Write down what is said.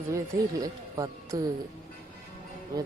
விதை 10.